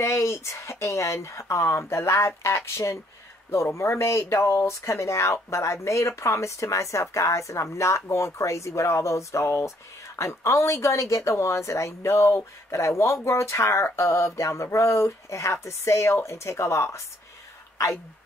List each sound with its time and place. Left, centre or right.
0.0 s speech: left